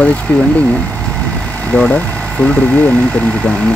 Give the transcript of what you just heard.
HP வண்டிங்க. இதோட full review என்னன்னு தெரிஞ்சுக்கலாம்.